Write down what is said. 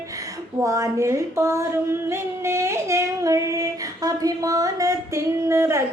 വാനിൽ പാറും നിന്നെ ഞങ്ങൾ അഭിമാനത്തിൻ.